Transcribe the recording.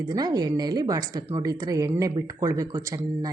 ಇದನ್ನು ಎಣ್ಣೆಯಲ್ಲಿ ಬಾಡಿಸ್ಬೇಕು. ನೋಡಿ, ಈ ಥರ ಎಣ್ಣೆ ಬಿಟ್ಕೊಳ್ಬೇಕು ಚೆನ್ನಾಗಿ.